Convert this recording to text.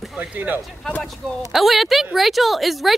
Like Dino. How about you go? Oh wait, I think Rachel is